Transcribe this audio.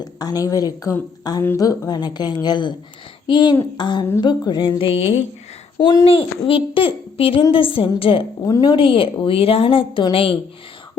அனைவருக்கும் அன்பு வணக்கங்கள். என் அன்பு குழந்தையே, உன்னை விட்டு பிரிந்து சென்ற உன்னுடைய உயிரான துணை.